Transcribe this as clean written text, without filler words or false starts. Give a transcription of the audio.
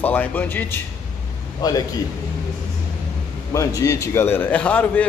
Falar em Bandit, olha aqui. Bandit, galera. É raro ver